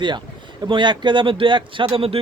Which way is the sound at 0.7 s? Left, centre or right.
Right.